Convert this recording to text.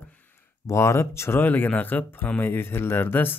Borib chiroyligina qilib prямой efirlarda.